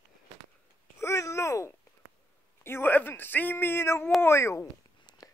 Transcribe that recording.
Hello. You haven't seen me in a while.